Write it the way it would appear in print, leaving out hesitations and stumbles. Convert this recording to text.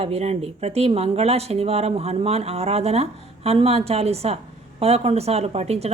వినండి. ప్రతి మంగళ శనివారం హనుమాన్ ఆరాధన, హనుమాన్ చాలీసా 11 సార్లు పఠించడం.